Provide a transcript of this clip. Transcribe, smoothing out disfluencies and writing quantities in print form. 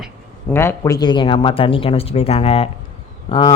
இங்கே குடிக்கிறதுக்கு எங்கள் அம்மா தண்ணி கேன் வச்சுட்டு போயிருக்காங்க.